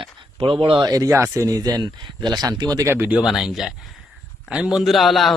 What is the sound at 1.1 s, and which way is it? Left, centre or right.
Speech, right.